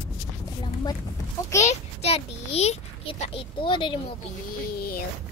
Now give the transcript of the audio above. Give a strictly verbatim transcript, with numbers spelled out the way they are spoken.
Terlambat. Oke, jadi kita itu ada di mobil.